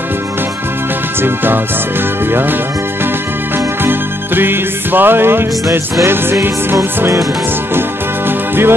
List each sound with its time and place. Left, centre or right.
1.2 s music: right
8.3 s music: right